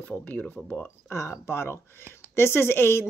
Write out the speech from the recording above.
Beautiful, beautiful bottle. This is a